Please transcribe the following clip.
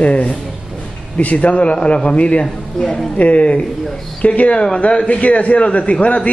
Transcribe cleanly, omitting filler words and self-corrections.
Visitando a la familia. ¿Qué quiere mandar? ¿Qué quiere decir a los de Tijuana, tía?